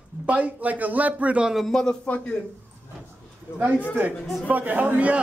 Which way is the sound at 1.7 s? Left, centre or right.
Centre.